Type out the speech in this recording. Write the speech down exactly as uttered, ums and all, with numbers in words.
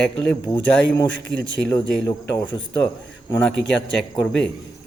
দেখলে বোঝাই মুশকিল ছিল যে এই লোকটা অসুস্থ, ওনাকে কি আর চেক করবে?